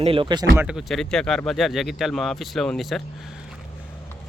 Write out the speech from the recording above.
Location మటుకు చరిత్ర car Bazar, Jagtial మా ఆఫీస్లో ఉంది సార్.